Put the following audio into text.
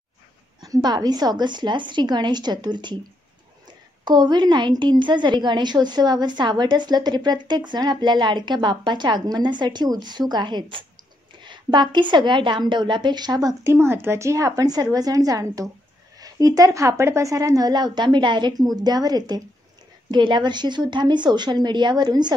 22 ऑगस्टला श्री गणेश चतुर्थी. कोविड-19चं जरी गणेशोत्सवावर सावट असलं तरी प्रत्येकजण आपल्या लाडक्या बाप्पाच्या आगमनासाठी उत्सुक आहेच. बाकी सगळ्या डामडौलापेक्षा भक्ती महत्त्वाची हे आपण सर्वजण जाणतो. इतर फापड पसारा न लावता मी डायरेक्ट मुद्द्यावर येते. गेल्या वर्षीसुद्धा मी सोशल मीडियावरून.